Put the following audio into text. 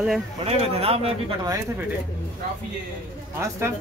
है। पड़े हुए थे ना, हमने अभी कटवाए थे बेटे। हाँ।